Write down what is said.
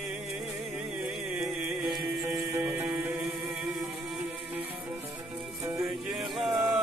Δεν γελάς.